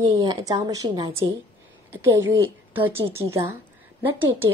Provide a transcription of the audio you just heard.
မြင်ရန်အကြောင်းမရှိနိုင်ချေ။အကယ်၍ဒေါ်ကြည်ကြည်ကမတ်တင်တင်။